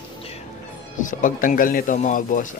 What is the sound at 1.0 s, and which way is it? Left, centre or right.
Speech, left.